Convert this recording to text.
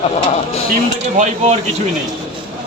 Team থেকে ভয় পাওয়ার কিছুই নেই।